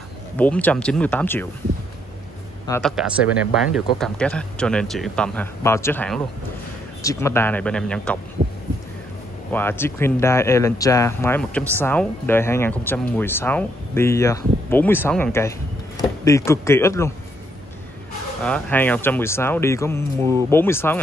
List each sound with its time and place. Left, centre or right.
0.4 s speech: centre
2.6 s speech: centre
8.4 s heart sounds: centre
9.5 s speech: centre
18.4 s speech: centre